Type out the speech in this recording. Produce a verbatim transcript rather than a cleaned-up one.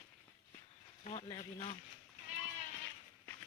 ฮอดแล้วพี่น้อง